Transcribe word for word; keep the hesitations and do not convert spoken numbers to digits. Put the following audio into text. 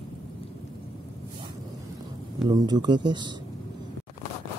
Belum juga guys.